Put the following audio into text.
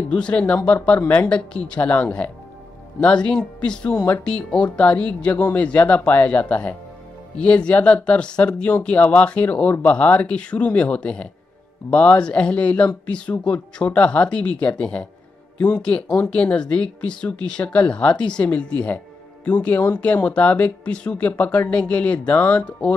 दूसरे नंबर पर मेंढक की छलांग है। नाज़रीन, पिस्सू मट्टी और तारीक जगहों में ज़्यादा पाया जाता है। ये ज़्यादातर सर्दियों के अवाखिर और बहार के शुरू में होते हैं। बाज़ अहले इल्म पिस्सू को छोटा हाथी भी कहते हैं, क्योंकि उनके नज़दीक पिस्सू की शक्ल हाथी से मिलती है, क्योंकि उनके मुताबिक पिस्सू के पकड़ने के लिए दांत और।